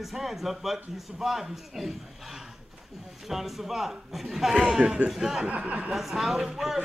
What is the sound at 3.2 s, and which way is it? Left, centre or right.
A man's voice, centre.